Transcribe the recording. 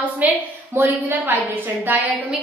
उसमें molecular vibration, diatomic.